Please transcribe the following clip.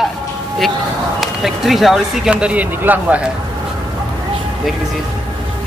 एक फैक्ट्री है और इसी के अंदर ये निकला हुआ है, देख लीजिए।